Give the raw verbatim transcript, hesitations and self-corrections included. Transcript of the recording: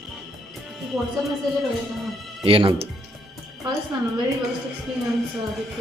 WhatsApp message ಕಳಿಸ್ತಾನ. ಏನಂತ? ಕಳಿಸ್ ನಾನು, very worst experience. ಅದಕ್ಕೆ.